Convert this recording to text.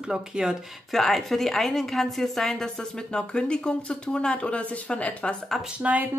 Blockiert. Für die einen kann es hier sein, dass das mit einer Kündigung zu tun hat oder sich von etwas abschneiden.